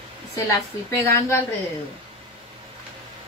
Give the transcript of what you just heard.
Se las fui pegando alrededor.